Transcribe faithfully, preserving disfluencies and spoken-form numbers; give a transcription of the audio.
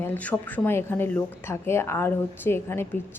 সব সময় এখানে লোক থাকে। আর হচ্ছে এখানে।